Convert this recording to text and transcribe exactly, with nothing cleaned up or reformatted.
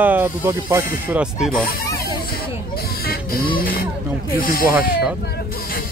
Do Dog Park do Shurastey lá. Hum, é um piso emborrachado.